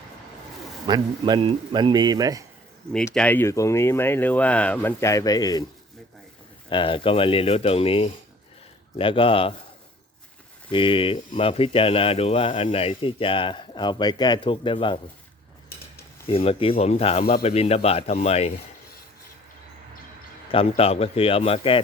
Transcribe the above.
มันมีไหม มีใจอยู่ตรงนี้ไหมหรือว่ามันใจไปอื่น ไม่ไปครับอาจารย์ ก็มาเรียนรู้ตรงนี้ แล้วก็ คือมาพิจารณาดูว่าอันไหนที่จะเอาไปแก้ทุกข์ได้บ้าง ที่เมื่อกี้ผมถามว่าไปบิณฑบาตทำไม คำตอบก็คือเอามาแก้